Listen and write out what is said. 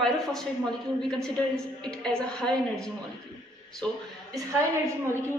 Pyrophosphate molecule, we consider it as a high energy molecule. So this high energy molecule